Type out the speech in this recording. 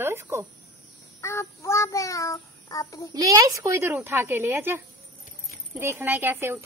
इसको। आप ले आ इसको इधर उठा के ले आजा, देखना है कैसे उठा।